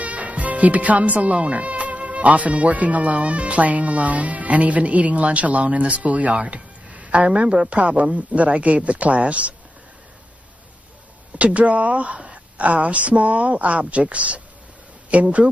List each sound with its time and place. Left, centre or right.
0.0 s speech: right
6.5 s a sound: right
7.2 s a woman's voice: right
11.3 s speech: right